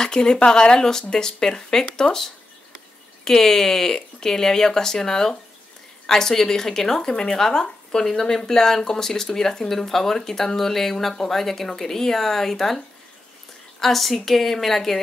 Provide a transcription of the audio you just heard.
A que le pagara los desperfectos que le había ocasionado. A eso yo le dije que no, que me negaba, poniéndome en plan como si le estuviera haciéndole un favor, quitándole una cobaya que no quería y tal. Así que me la quedé.